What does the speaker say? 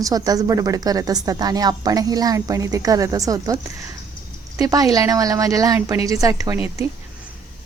स्वतःच बडबड करत असतात आणि आपणही लहानपणी ते करतच होतो. ते पाहिल्यानं मला माझ्या लहानपणीचीच आठवण येते.